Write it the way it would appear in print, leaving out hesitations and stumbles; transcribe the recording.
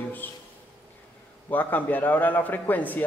Voy a cambiar ahora la frecuencia.